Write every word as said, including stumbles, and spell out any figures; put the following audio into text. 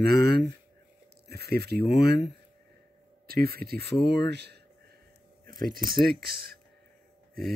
Nine, a fifty-one, two fifty-fours, a fifty-six,